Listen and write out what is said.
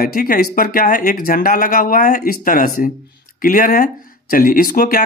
ठीक है, इस पर क्या है, एक झंडा लगा हुआ है इस तरह से। क्लियर है। चलिए इसको क्या